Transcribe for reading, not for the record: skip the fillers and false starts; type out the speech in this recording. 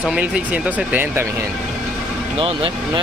Son 1670, mi gente. No, no es.